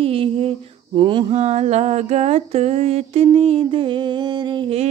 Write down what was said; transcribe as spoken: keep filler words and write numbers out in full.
हे, उहाँ लागत इतनी देर हे।